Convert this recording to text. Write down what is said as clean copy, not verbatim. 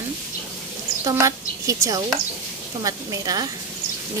Tomat hijau, tomat merah. Ini.